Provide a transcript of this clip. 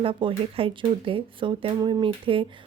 पोहे खायचे होते, सो त्यामुळे मी इथे.